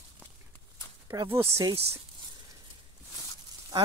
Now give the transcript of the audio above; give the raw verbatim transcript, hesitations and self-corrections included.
Pra vocês.